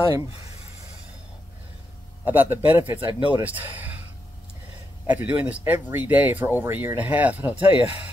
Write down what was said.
About the benefits I've noticed after doing this every day for over a year and a half. And I'll tell you,